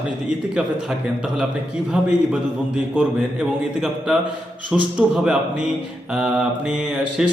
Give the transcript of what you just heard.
আপনি যদি ইতিকাফে থাকেন তাহলে আপনি কিভাবে ইবাদতবন্দি করবেন এবং ইতিকাফটা সুষ্ঠুভাবে আপনি শেষ।